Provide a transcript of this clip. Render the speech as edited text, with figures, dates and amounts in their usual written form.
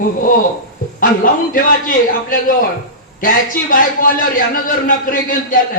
हो, आणि लावून ठेवायचे आपल्याजवळ. त्याची बायको आल्यावर यानं जर नखरे केली त्या.